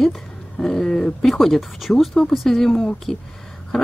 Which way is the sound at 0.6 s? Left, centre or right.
Centre.